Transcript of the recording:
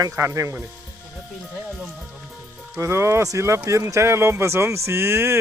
งขันแห่งมื้อนี้ ศิลปินใช้อารมณ์ผสมสี โอ้โหศิลปินใช้อารมณ์ผสมสี